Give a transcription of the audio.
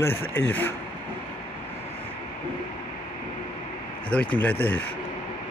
Gleis 11. Also Richtung Gleis 11.